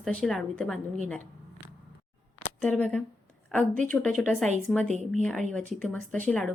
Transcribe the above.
असे लाडू इथं बांधून घेणार. तर बघा, अगदी छोट्या छोट्या साईजमध्ये मी या अळीवाची इथे मस्त असे लाडू.